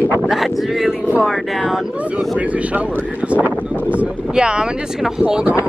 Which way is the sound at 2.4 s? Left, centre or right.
Right.